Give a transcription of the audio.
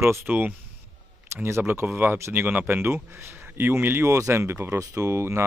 Prostu nie zablokowywała przedniego napędu i umieliło zęby po prostu na